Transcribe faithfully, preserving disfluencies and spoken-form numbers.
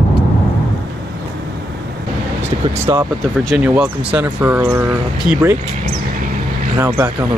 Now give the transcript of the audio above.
Just a quick stop at the Virginia Welcome Center for a pee break. And now back on the